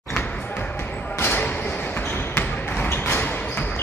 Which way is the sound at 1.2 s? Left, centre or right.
Left.